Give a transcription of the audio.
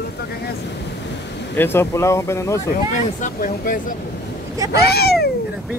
No toquen eso. Esos pulados son venenosos. Es un pez sapo, es un pez sapo. ¿Qué pez?